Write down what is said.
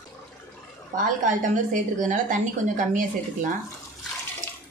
பால் 1/4 tumbler சேர்த்துருக்கிறதுனால தண்ணி கொஞ்சம் கம்மியாக சேர்த்துக்கலாம்.